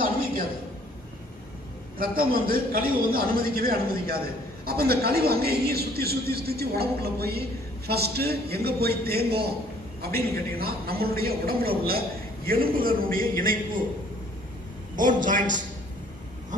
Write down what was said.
அனுமதிக்காது. ரத்தம் வந்து கழிவு வந்து அனுமதிக்கவே அனுமதிக்காது. அப்போ இந்த கழிவு அங்கே இங்கேயும் சுற்றி சுற்றி சுற்றி உடம்புக்குள்ளே போய் ஃபஸ்ட்டு எங்கே போய் தேங்கும் அப்படின்னு கேட்டிங்கன்னா, நம்மளுடைய உடம்புல உள்ள எலும்புகளுடைய இணைப்பு, போன் ஜாயின்ட்ஸ்.